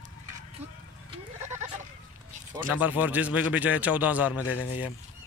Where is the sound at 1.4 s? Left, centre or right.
Right.